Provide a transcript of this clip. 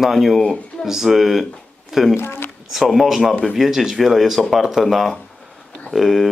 Z tym, co można by wiedzieć, wiele jest oparte na